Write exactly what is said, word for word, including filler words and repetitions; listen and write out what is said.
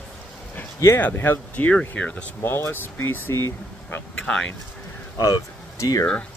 Yeah, they have deer here, the smallest species, well, kind of deer.